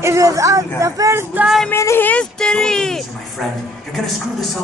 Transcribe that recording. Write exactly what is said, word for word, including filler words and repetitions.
It was uh, the first time in history. My friend, you're gonna screw this up.